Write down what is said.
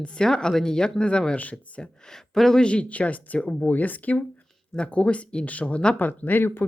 Але ніяк не завершиться. Переложіть часть обов'язків на когось іншого, на партнерів по.